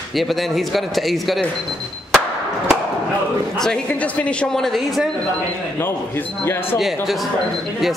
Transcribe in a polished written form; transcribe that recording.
Yeah, but then he's got to. So he can just finish on one of these then? No, he's, yeah. So yeah, just, yeah.